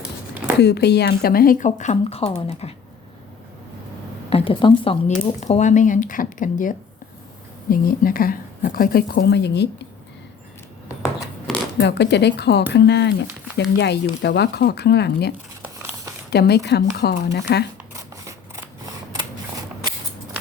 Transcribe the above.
คือพยายามจะไม่ให้เขาค้ำคอนะคะ อาจจะต้อง2 นิ้ว เพราะว่าไม่งั้นขัดกันเยอะ อย่างนี้นะคะ แล้วค่อยๆโค้งมาอย่างนี้ เราก็จะได้คอข้างหน้าเนี่ยยังใหญ่อยู่แต่ว่าคอข้างหลังเนี่ย จะไม่ค้ำคอนะคะ